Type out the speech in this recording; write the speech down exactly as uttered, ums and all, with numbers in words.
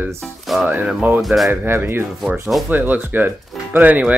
Uh, in a mode that I haven't used before, so hopefully it looks good. But anyway.